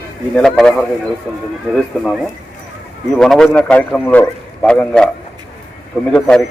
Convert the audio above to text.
ఈ నెల 16 నిర్వహిస్తున్నాము. ఈ వనభోజన కార్యక్రమంలో భాగంగా 9వ తారీఖు.